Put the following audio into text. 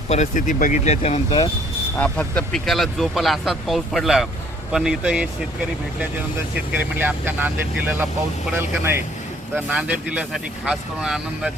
परिस्थिती बघितल्याच्या नंतर फक्त पिकाला जोपाला असाच पाऊस पडला, पण इथं हे शेतकरी भेटल्याच्या नंतर शेतकरी म्हणले, आमच्या नांदेड जिल्ह्याला पाऊस पडेल का नाही? तर नांदेड जिल्ह्यासाठी खास करून आनंदाची.